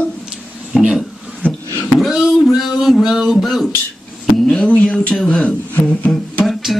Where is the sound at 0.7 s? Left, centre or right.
Centre.